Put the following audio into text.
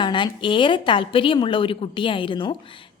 കാണാൻ ഏറെ താല്പര്യമുള്ള ഒരു കുട്ടിയായിരുന്നു.